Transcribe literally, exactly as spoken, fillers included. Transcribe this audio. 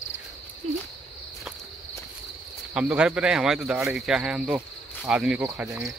हम तो घर पे रहे, हमारी तो दाढ़ क्या है, हम तो आदमी को खा जाएंगे।